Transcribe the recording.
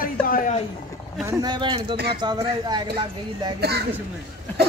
आई मैंने बहन तो तुम्हारा चादर आग लग गई, लग गई किसमें।